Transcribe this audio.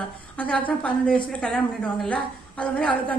அந்த காலத்தில் 12 வயசுல கல்யாணம் பண்ணிடுவாங்கல்ல, அது மாதிரி அவளுக்கு.